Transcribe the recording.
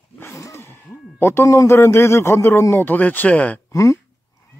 어떤 놈들은 너희들 건드렸노 도대체? 응?